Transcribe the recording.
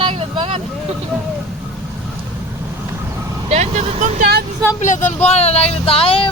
लागलेत बघा ना. त्यांच्या तर तुमच्या आधी संपले तर बोलायला लागले तर आहे.